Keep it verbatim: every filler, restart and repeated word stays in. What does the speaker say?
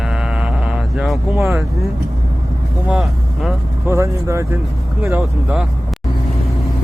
아, 자, 꼬마, 꼬마, 어? 도사님들 하여튼 큰 거 잡았습니다.